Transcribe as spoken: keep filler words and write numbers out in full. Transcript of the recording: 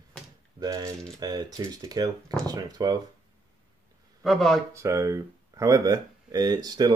Then uh, two's to kill, because it's strength twelve. Bye bye. So, however, it's still.